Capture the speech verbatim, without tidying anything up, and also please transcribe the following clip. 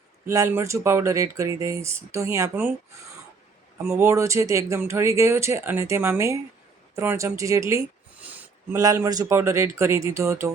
લાલ મરચું powder add કરી દઈશ. તો અહીં આપણું આમાં બોળો છે તે એકદમ ઠરી ગયો છે અને તેમાં મેં ત્રણ ચમચી જેટલી લાલ મરચું પાવડર એડ કરી દીધો હતો.